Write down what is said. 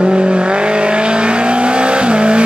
(no speech)